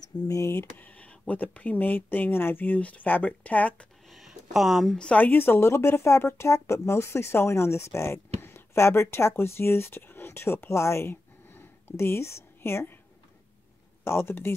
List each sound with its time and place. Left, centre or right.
0.0 s speech: left
0.7 s speech: left
4.1 s a sound: centre
5.1 s speech: left
14.0 s speech: left